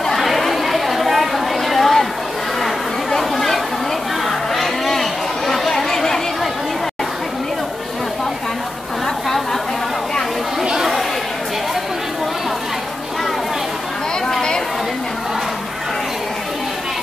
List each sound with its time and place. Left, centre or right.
0.0 s chatter: centre
4.3 s crowd: centre
5.5 s chatter: centre
10.6 s chatter: centre